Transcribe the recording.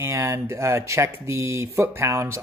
And check the foot-pounds.